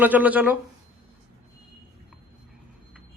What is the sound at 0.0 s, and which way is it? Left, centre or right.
Speech, centre.